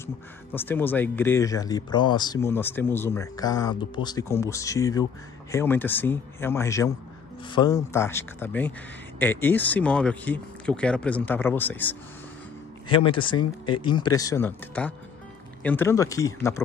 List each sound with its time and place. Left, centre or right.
0.0 s speech: centre
12.8 s speech: centre